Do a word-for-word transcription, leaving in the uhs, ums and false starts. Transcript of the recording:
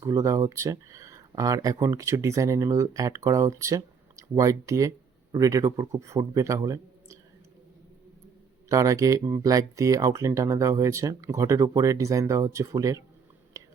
গুলো দেওয়া হচ্ছে। আর এখন কিছু design animal add করা হচ্ছে হোয়াইট দিয়ে, রেডের ওপর খুব ফুটবে তাহলে। তার আগে ব্ল্যাক দিয়ে আউটলাইন টানা দেওয়া হয়েছে। ঘটের উপরে ডিজাইন দেওয়া হচ্ছে ফুলের।